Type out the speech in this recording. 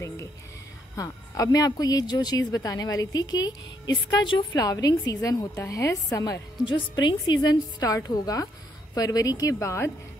देंगे। हाँ, अब मैं आपको ये जो चीज़ बताने वाली थी कि इसका जो फ्लावरिंग सीज़न होता है समर, जो spring season start होगा फरवरी के बाद,